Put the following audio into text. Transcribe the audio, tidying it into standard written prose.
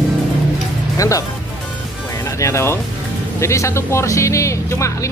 Mantap. Wah, enak ternyata, Bang. Jadi satu porsi ini cuma